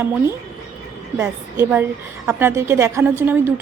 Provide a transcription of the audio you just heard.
এমনই। ব্যাস, এবার আপনাদেরকে দেখানোর জন্য আমি দুটো।